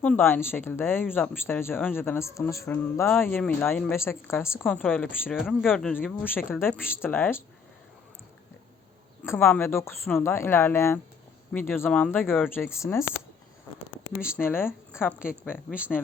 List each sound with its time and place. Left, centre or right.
0.0 s speech: centre
9.2 s speech: centre
14.2 s speech: centre
14.4 s speech: centre
15.5 s speech: centre